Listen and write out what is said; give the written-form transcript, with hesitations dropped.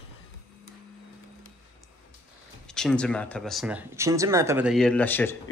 İkinci mərtəbəsinə. İkinci mərtəbədə yerləşir.